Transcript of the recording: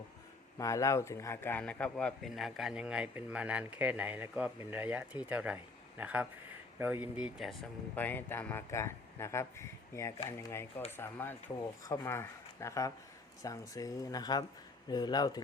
มาเล่าถึงอาการนะครับว่าเป็นอาการยังไงเป็นมานานแค่ไหน แล้วก็เป็นระยะที่เท่าไหร่นะครับ เรายินดีจัดสมุนไพรให้ตามอาการนะครับ มีอาการยังไงก็สามารถโทรเข้ามานะครับ สั่งซื้อนะครับ หรือเล่าถึง